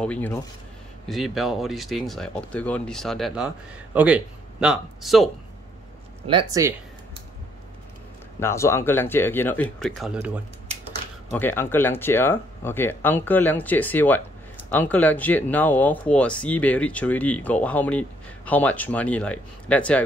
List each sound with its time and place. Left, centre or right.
0.0 s speech: centre
6.2 s speech: centre
8.4 s speech: centre
11.3 s speech: centre